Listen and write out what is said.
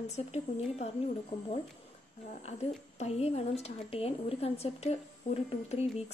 Concept കുഞ്ഞിന് പറഞ്ഞു കൊടുക്കുമ്പോൾ അത് പയ്യെ വേണം സ്റ്റാർട്ട് ചെയ്യാൻ. ഒരു കൺസെപ്റ്റ് ഒരു 2-3 വീക്സ്.